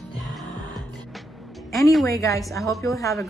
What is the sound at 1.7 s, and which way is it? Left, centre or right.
Speech, centre.